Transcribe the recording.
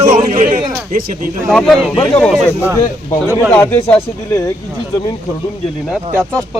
हे शेती आपण बरं का भाऊसाहेब, म्हणजे भाऊनी आदेश असे दिले की जी जमीन खरडून गेली ना त्याचाच.